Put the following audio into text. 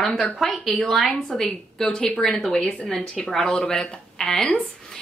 They're quite A-line, so they go taper in at the waist and then taper out a little bit at the ends.